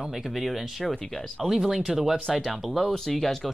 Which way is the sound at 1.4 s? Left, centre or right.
Centre.